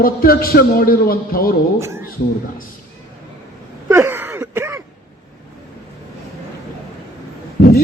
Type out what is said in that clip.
ಪ್ರತ್ಯಕ್ಷ ನೋಡಿರುವಂಥವರು ಸೂರ್ದಾಸ್.